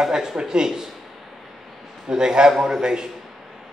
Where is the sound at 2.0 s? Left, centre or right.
Centre.